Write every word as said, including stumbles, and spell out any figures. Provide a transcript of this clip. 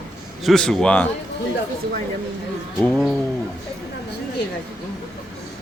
四十五万。 돈다. 오. 신기해가지고.